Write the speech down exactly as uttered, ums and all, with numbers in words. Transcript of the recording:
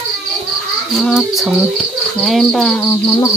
Nó sống em ba nó nó.